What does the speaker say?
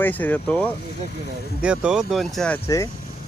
पैसे देतो. देतो दोन चहाचे.